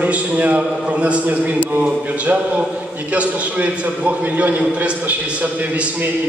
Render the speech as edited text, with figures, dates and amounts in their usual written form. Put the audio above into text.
Рішення про внесення змін до бюджету, яке стосується 2 мільйонів 368.